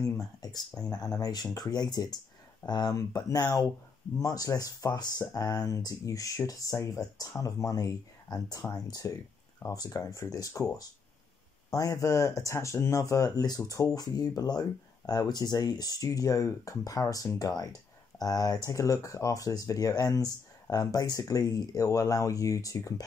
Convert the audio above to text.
Explainer animation created. But now much less fuss, and you should save a ton of money and time too after going through this course. I have attached another little tool for you below, which is a studio comparison guide. Take a look after this video ends. Basically, it will allow you to compare